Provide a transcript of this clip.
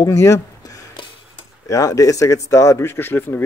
Hier. Ja, der ist ja jetzt da durchgeschliffen.